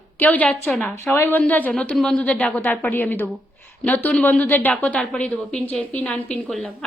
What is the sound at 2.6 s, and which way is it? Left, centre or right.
A woman's voice, left.